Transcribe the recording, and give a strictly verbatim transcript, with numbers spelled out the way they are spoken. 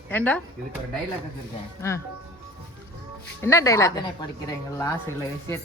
ஏண்டா? இதுக்கு ஒரு டைலாக் வச்சிருக்கேன். ஆ, என்ன டைலாக்? சாதனை படிக்கிறவங்கெல்லாம் சில விஷயத்தை.